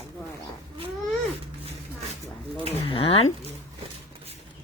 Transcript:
บ่ละ หวานบ่ หวาน